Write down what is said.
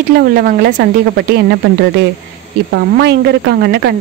வீட்டில் உள்ளவங்களை சந்தேகப்பட்டு என்ன பண்ணுறது? இப்போ அம்மா எங்கே இருக்காங்கன்னு.